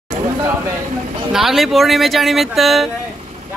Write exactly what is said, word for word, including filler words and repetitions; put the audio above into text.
नारळी पौर्णिमेच्या निमित्त.